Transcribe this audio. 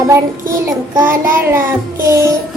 रावण की लंका लड़ा के।